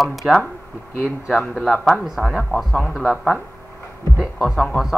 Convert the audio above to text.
Jam, bikin jam 8 misalnya 08.00.